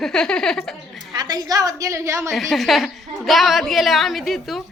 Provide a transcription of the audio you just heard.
आता ही गावात गेलो हे आम्हाला द्यायची. गावात गेलो आम्ही देतो.